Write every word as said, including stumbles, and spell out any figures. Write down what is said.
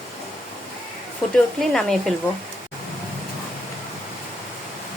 ফুটে উঠলেই নামিয়ে ফেলবো।